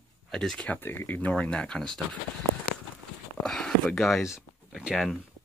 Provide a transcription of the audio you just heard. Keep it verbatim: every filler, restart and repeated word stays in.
I just kept ignoring that kind of stuff. But guys, again,